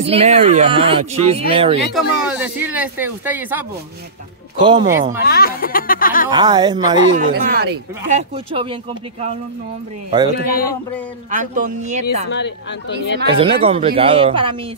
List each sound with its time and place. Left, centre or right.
0.0 s speech: centre
1.8 s speech: centre
5.2 s speech: left
6.3 s speech: centre
7.2 s speech: right
10.4 s speech: left
11.2 s speech: right
12.3 s speech: left
13.3 s speech: centre